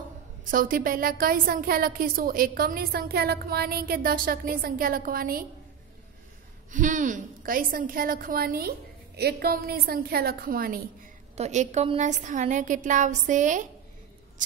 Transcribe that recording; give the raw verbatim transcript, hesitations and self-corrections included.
સૌથી પહેલાં કઈ સંખ્યા લખીશું? એકમની સંખ્યા લખવાની કે દશકની સંખ્યા લખવાની? હમ કઈ સંખ્યા લખવાની? એકમની સંખ્યા લખવાની. તો એકમના સ્થાને કેટલા આવશે?